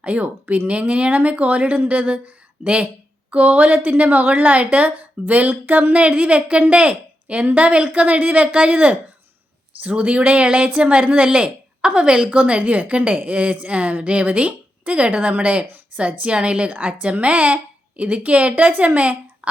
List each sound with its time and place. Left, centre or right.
0.0 s a woman's voice: right